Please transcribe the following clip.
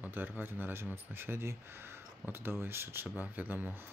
Oderwać, na razie mocno siedzi. Od dołu jeszcze trzeba, wiadomo,